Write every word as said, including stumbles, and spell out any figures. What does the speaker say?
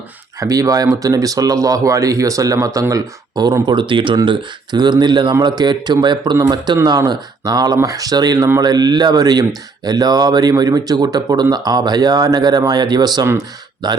ഹബീബായ മുത്തുനബി സല്ലല്ലാഹു അലൈഹി വസല്ലമ തങ്ങൾ ഓർമ്മപ്പെടുത്തിയിട്ടുണ്ട്. തീർന്നില്ല, നമ്മളൊക്കെ ഏറ്റവും ഭയപ്പെടുന്ന മറ്റൊന്നാണ് നാളെ മഹ്ശറയിൽ നമ്മളെല്ലാവരെയും എല്ലാവരെയും ഒരുമിച്ച് കൂട്ടപ്പെടുന്ന ആ ഭയാനകരമായ ദിവസം.